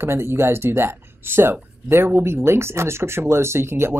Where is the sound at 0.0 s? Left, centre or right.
Right.